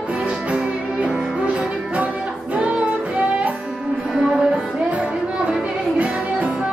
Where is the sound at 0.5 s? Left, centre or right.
Right.